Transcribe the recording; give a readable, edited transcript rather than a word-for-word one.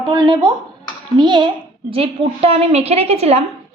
পটল নেব, নিয়ে যে পুরটা আমি মেখে রেখেছিলাম।